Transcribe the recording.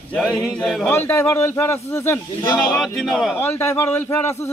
Jai Hind, Jai Bharat. All driver welfare association জিন্দাবাদ, জিন্দাবাদ। All driver welfare association.